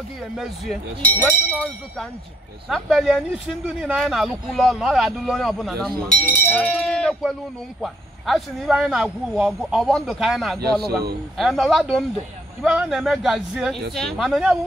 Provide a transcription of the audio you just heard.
Gị emezie wee sị na nzu ka m ji na mkpelie n'isi ndụ niile anyị na-alụkwụlụ ọrụ na ọ ga-adụla onye ọbụla na mma. Ndị niile kwelu unu nkwa, a sị na ibe anyị na-agwa ụwa ọgbọ ndụ ka anyị na-aga ọlụba ee nọwadụ ndụ ibe ha na-eme gazie, mana onye bụ.